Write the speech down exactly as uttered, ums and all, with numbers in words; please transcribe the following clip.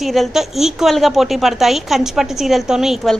చీరలతో ఈక్వల్గా పోటీ పడతాయి, కంచిపట్టు చీరలతోనూ ఈక్వల్.